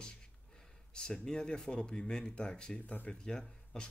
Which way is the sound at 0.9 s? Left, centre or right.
Centre.